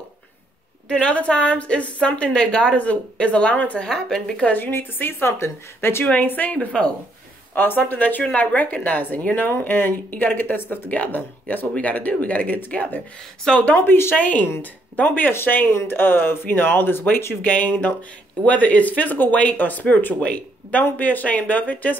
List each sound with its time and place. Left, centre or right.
0.8 s speech: centre
3.8 s speech: centre
4.5 s speech: left
6.0 s speech: left
7.5 s speech: left
13.4 s speech: centre
13.8 s speech: left
14.1 s speech: left
17.4 s speech: left